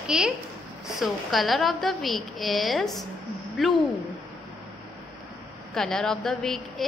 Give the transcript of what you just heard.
Okay, so color of the week is blue. Color of the week